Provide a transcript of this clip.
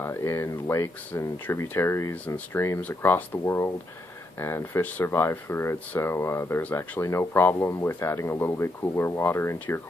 in lakes and tributaries and streams across the world, and fish survive through it, so there's actually no problem with adding a little bit cooler water into your